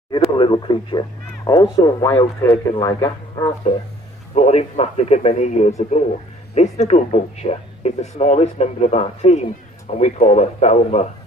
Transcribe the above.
Beautiful little creature, also wild taken like Arthur, brought in from Africa many years ago. This little vulture is the smallest member of our team, and we call her Thelma.